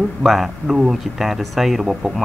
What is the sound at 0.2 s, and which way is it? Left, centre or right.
Speech, centre.